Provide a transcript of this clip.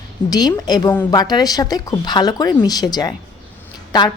ডিম এবং বাটারের সাথে খুব ভালো করে মিশে যায়। তারপর।